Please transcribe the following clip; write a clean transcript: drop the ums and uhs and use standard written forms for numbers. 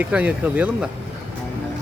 Ekran yakalayalım da.